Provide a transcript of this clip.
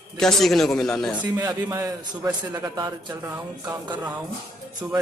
क्या सीखने को मिला नया? उसी में अभी मैं सुबह से लगातार चल रहा हूँ, काम कर रहा हूँ। सुबह।